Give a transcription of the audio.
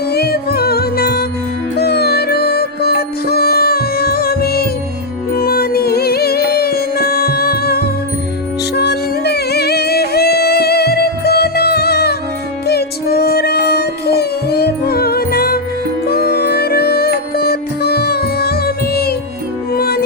না, কারো কথা আমি মানি না। সন্দেহের কণা কিছু রাখিব না, কারো কথা আমি মানি।